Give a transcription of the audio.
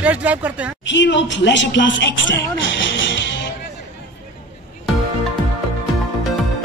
Test drive करते हैं। Hero Pleasure Plus Xtec.